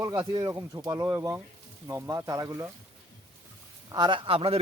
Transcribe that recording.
গাছই এরকম ঝোপালো এবং লম্বা চারাগুলো। আর আপনাদের।